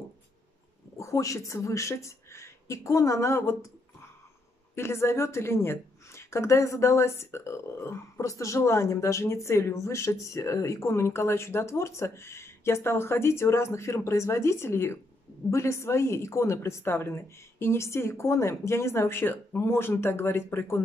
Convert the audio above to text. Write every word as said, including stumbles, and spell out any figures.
Хочется вышить. Икона, она вот или зовет, или нет. Когда я задалась просто желанием, даже не целью, вышить икону Николая Чудотворца, я стала ходить, и у разных фирм-производителей были свои иконы представлены. И не все иконы, я не знаю, вообще можно так говорить про икону.